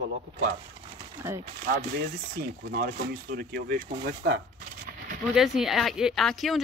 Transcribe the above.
Coloco 4. É. Às vezes 5. Na hora que eu misturo aqui, eu vejo como vai ficar. Porque assim, aqui onde